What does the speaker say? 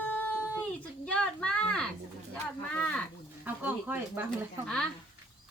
ยสุดยอดมาก สุดยอดมาก เอากล้องค่อยบังแล้ว ฮะ